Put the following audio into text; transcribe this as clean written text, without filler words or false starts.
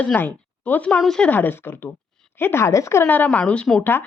नाही, तोच माणूस हे धाडस करतो. हे धाडस करणारा माणूस मोठा.